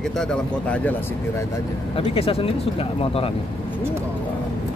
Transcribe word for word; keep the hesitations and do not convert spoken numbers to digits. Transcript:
Kita dalam kota aja lah, city ride aja. Tapi Kesha sendiri suka motoran ya? Suka.